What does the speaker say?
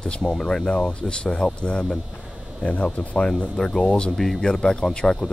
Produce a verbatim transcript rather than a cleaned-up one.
This moment right now is to help them and, and help them find their goals and be get it back on track with